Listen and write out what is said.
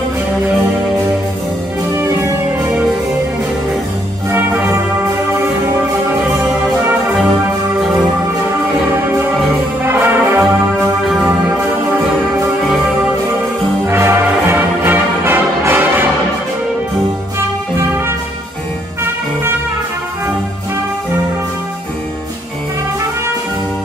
(no speech)